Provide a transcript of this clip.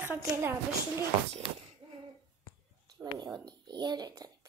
אחכה לאבא שלי, כי אם אני עוד ילד, אני.